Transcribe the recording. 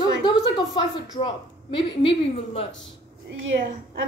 That was like a 5-foot drop. Maybe even less. Yeah.